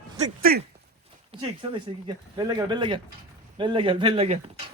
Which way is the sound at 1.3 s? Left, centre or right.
Centre.